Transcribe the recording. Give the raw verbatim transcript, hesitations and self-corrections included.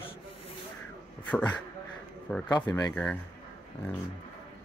For, for a coffee maker. And